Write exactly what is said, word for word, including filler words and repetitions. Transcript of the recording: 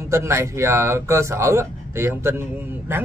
Thông tin này thì uh, cơ sở thì thông tin đáng.